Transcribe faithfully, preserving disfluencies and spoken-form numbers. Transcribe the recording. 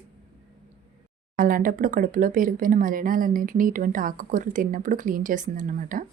అలాంటప్పుడు కడుపులో పేరుకుపోయిన మలినాలన్నింటినీ ఇటువంటి ఆకుకూరలు తిన్నప్పుడు క్లీన్ చేస్తుంది అన్నమాట.